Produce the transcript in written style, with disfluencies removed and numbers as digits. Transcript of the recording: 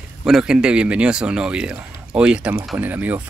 Bueno, gente, bienvenidos a un nuevo video. Hoy estamos con el amigo.